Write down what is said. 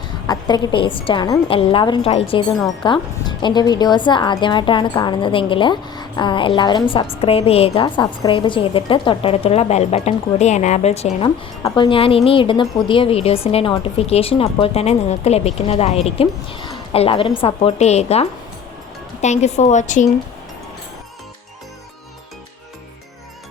അത്രയ്ക്ക് ടേസ്റ്റാണ്. എല്ലാവരും ട്രൈ ചെയ്ത് നോക്കാം. എന്റെ വീഡിയോസ് ആദ്യമായിട്ടാണ് കാണുന്നതെങ്കിൽ എല്ലാവരും സബ്സ്ക്രൈബ് ചെയ്യുക. സബ്സ്ക്രൈബ് ചെയ്തിട്ട് തൊട്ടടുത്തുള്ള ബെൽ ബട്ടൺ കൂടി എനാബിൾ ചെയ്യണം. അപ്പോൾ ഞാൻ ഇനി ഇടുന്ന പുതിയ വീഡിയോസിന്റെ നോട്ടിഫിക്കേഷൻ അപ്പോൾ തന്നെ നിങ്ങൾക്ക് ലഭിക്കുന്നതായിരിക്കും. എല്ലാവരും സപ്പോർട്ട് ചെയ്യുക. Thank you for watching.